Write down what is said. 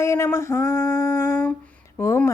నమః. ఓం.